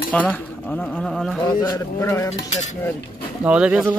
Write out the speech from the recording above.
Ana, ana, ana, ana. Hozir bir oy ham ishlatmadik. Nima deb yozilgan?